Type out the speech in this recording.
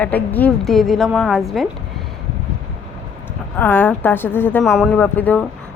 একটা গিফট দিয়ে দিল আমার হাজব্যান্ড। আর তার সাথে সাথে মামনি বাপিদেও।